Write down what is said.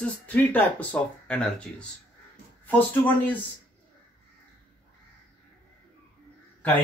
Three types of energies. First one is